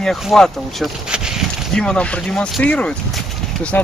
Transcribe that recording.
Хвата. Вот сейчас Дима нам продемонстрирует. То есть надо